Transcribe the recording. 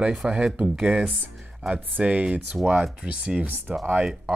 If I had to guess, I'd say it's what receives the